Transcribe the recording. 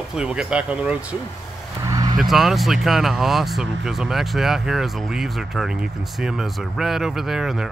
Hopefully we'll get back on the road soon. It's honestly kind of awesome because I'm actually out here as the leaves are turning. You can see them as they're red over there and they're